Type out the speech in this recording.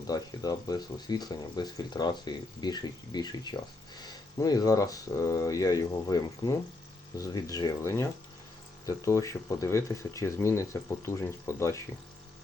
Подачі, да, без освітлення, без фільтрації більший час. Ну і зараз я його вимкну з відживлення для того, щоб подивитися, чи зміниться потужність подачі.